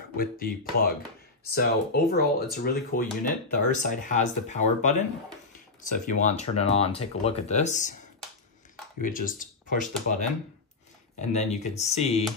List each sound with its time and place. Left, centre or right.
0.2 s speech: left
9.0 s speech: left